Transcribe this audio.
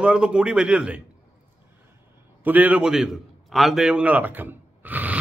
കൂടി വരികയല്ലേ, പുതിയത് പുതിയത് ആൾദൈവങ്ങളടക്കം.